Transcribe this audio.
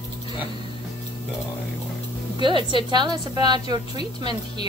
So anyway. Good. So tell us about your treatment here.